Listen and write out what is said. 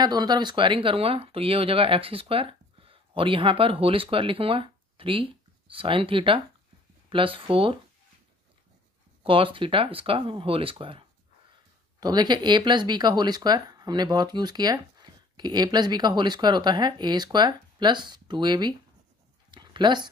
दोनों तरफ स्क्वायरिंग करूँगा तो ये हो जाएगा एक्स स्क्वायर और यहाँ पर होल स्क्वायर लिखूँगा 3 sine theta plus 4 cos theta इसका होल स्क्वायर। तो अब देखिए ए प्लस बी का होल स्क्वायर हमने बहुत यूज़ किया है कि ए प्लस बी का होल स्क्वायर होता है a square plus 2ab plus।